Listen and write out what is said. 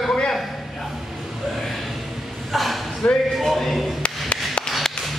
Kom igen! Snyggt!